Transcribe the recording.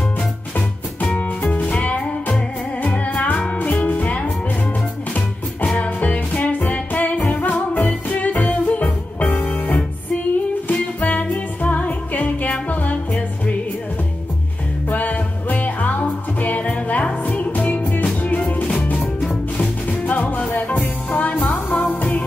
Heaven, I'm in heaven, and the cares that hang around me through the wind seem to vanish like a gamble of his real. When we're out together, laughing cheek to cheek. Oh, I love to climb a mountain.